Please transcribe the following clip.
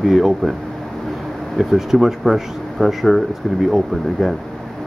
Be open. If there's too much pressure, it's going to be open again.